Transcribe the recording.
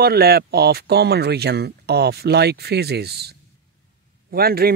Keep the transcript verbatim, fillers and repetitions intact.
Overlap of common region of like phases. When